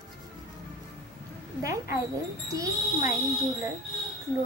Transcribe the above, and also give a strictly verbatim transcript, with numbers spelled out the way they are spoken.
Then I will take my ruler close.